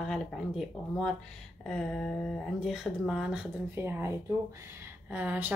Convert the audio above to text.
غالب عندي أمور، عندي خدمة نخدم فيها et tout.